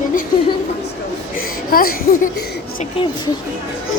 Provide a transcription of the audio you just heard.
Şaka yapıyorum.